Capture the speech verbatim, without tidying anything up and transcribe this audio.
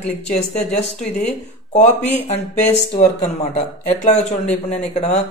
Click చేస్తే just ఇది copy and paste work అనమాట. ఎట్లాగో చూడండి, ఇప్పుడు నేను ఇక్కడ.